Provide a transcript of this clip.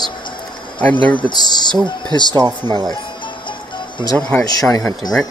I've never been so pissed off in my life. I was out shiny hunting, right?